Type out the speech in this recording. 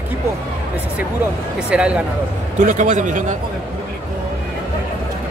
Equipo, les aseguro que será el ganador. Tú lo acabas de mencionar.